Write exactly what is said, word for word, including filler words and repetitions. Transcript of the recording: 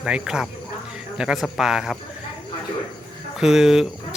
ไนท์คลับ แล้วก็สปาครับ คือ